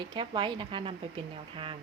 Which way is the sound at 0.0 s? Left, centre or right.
Centre.